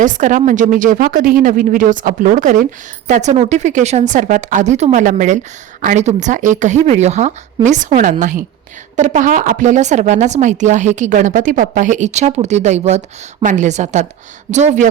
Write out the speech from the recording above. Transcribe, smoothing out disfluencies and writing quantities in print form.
Press करा, म्हणजे मी जेव्हा कधीही नवीन व्हिडिओज अपलोड करेन त्याचं नोटिफिकेशन सर्वात आधी तुम्हाला मिळेल आणि तुमचा एकही व्हिडिओ हा मिस होणार नाही. तर पहा, आपल्याला सर्वांनाच माहिती आहे की गणपती बाप्पा हे इच्छापूर्ती दैवत मानले जातात. जो